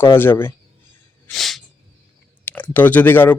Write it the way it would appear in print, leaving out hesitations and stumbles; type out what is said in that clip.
করা যাবে। তো যদি কারো